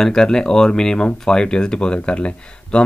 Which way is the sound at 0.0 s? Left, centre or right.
Centre.